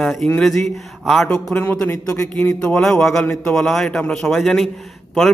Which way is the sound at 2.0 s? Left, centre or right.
Left.